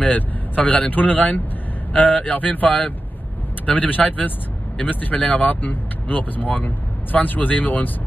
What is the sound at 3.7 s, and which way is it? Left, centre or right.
Speech, left.